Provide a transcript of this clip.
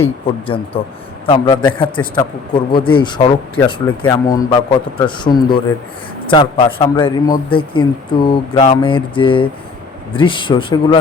পর্যন্ত। তো আমরা দেখার চেষ্টা করব যে এই সড়কটি আসলে কেমন বা কতটা সুন্দরের চারপাশ। আমরা এর মধ্যে কিন্তু গ্রামের যে দৃশ্য সেগুলো।